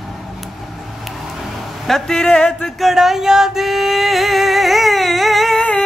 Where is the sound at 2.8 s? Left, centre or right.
Centre.